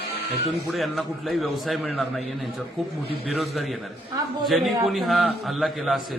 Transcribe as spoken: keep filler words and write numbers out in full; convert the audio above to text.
इथून पुढे यांना कुठलाही व्यवसाय मिळणार नाही आणि यांच्यावर खूप मोठी बेरोजगारी येणार आहे. ज्यांनी कोणी हा हल्ला केला असेल.